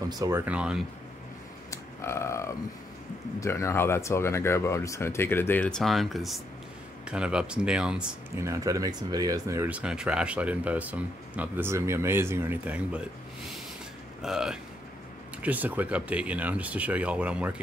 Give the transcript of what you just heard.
I'm still working on. Don't know how that's all gonna go, but I'm just gonna take it a day at a time because kind of ups and downs, you know. Try to make some videos and they were just kind of trash, so I didn't post them. Not that this is gonna be amazing or anything, but just a quick update, you know, just to show y'all what I'm working.